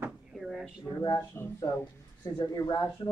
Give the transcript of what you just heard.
Irrational. Irrational. So since they're irrational,